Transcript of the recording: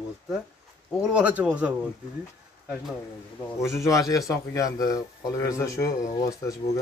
Bo'ldi-da. O'g'il bolacha bo'lsa bo'ldi deydi. Ana shunaqa bo'ldi, xudo xohlasa. O'shuning uchun mana shu ehson qilgandi, qolaversa shu vositachi bo'lgan.